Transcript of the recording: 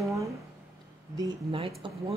The Knight of Wands.